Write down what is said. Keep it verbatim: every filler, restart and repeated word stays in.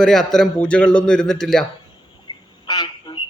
വരെ അത്തരം പൂജകളിലൊന്നും ഇരുന്നിട്ടില്ല. ഉം, ഉം.